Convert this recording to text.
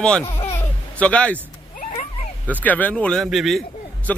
Come on. So guys, this Kevin holding baby. So.